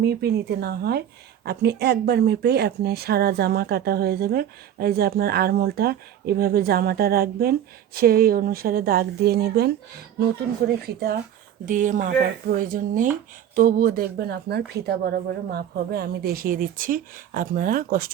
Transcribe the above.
মেপে নিতে না হয়। আপনি একবার মেপেই আপনার সারা জামা কাটা হয়ে যাবে। এই যে আপনার আরমোলটা এভাবে জামাটা রাখবেন, সেই অনুসারে দাগ দিয়ে নেবেন। নতুন করে ফিতা দিয়ে মাপার প্রয়োজন নেই, তবুও দেখবেন আপনার ফিতা বরাবর মাপ হবে। আমি দেখিয়ে দিচ্ছি, আপনারা কষ্ট।